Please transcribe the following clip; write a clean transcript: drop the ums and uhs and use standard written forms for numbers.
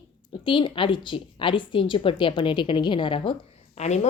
3 अडीचची, 2.5-3ची पट्टी आपण या ठिकाणी घेणार आहोत. आणि मग